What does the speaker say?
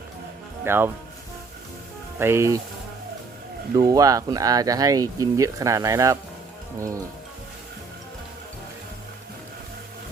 เดี๋ยว ไป ดูว่าคุณอาจะให้กินเยอะขนาดไหนนะครับนี่